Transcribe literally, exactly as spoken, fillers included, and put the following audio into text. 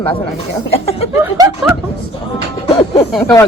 맛은 아니에요.